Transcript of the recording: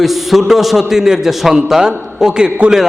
ওই ছোট সতীনের যে সন্তান ওকে কুলে।